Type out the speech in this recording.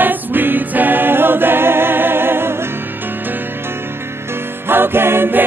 We tell them? How can they?